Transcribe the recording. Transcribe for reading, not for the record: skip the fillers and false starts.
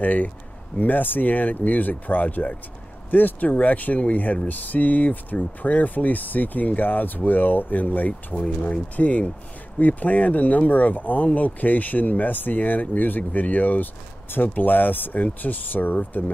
A Messianic music project. This direction we had received through prayerfully seeking God's will in late 2019. We planned a number of on-location Messianic music videos to bless and to serve the